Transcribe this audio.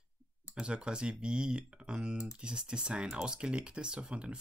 Also quasi wie dieses Design ausgelegt ist, so von den